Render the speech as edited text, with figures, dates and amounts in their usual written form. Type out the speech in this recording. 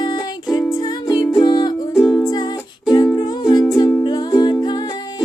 แค่ถามให้พออุ่นใจ อยากรู้ว่าเธอปลอดภัย